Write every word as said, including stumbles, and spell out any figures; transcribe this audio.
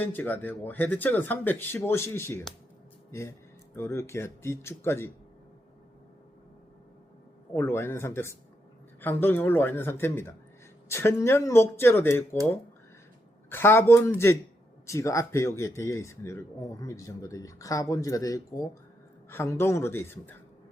센티미터가 되고 헤드척은 삼백십오 씨씨. 예, 요렇게 뒤쪽까지 올라와 있는 상태, 황동이 올라와 있는 상태입니다. 천연 목재로 되어 있고 카본지가 앞에 여기에 되어 있습니다. 이렇게 오 밀리미터 정도 되어 카본지가 되어 있고 황동으로 되어 있습니다.